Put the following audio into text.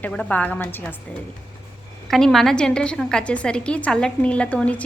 కూడా బాగా మంచిగా వస్తుంది ఇది. కానీ మన జనరేషన్కి వచ్చేసరికి చల్లటి నీళ్ళతోని.